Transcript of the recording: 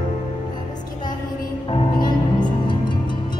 Harus kita akhiri dengan perpisahan.